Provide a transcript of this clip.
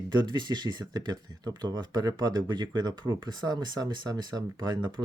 До 265. Тобто у вас перепади будь-якої напруги при самі-самі-самі-самі поганій напрузі.